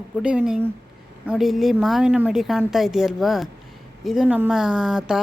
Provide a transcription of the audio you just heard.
Good evening. ನೋಡಿ, ಇಲ್ಲಿ ಮಾವಿನ ಮಡಿ ಕಾಣ್ತಾ ಇದೆಯಲ್ವಾ, ಇದು ನಮ್ಮ.